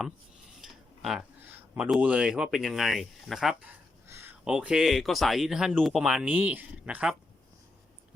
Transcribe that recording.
3มาดูเลยว่าเป็นยังไงนะครับ โอเค ก็สายที่ท่านดูประมาณนี้นะครับ